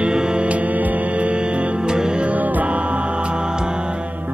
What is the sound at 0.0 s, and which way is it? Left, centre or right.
Music, right.